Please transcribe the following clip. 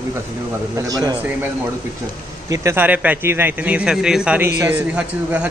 भी facility available है, same as model picture. कितने सारे पैचेज हैं, इतनी एक्सेसरी सारी। हर चीज़।